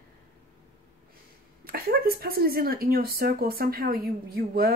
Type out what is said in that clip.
I feel like this person is in your circle. Somehow you were